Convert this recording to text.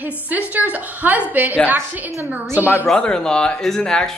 His sister's husband is actually in the Marines. So my brother-in-law isn't